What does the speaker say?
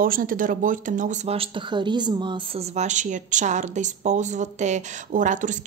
Почнете да работите много с вашата харизма, с вашия чар, да използвате ораторски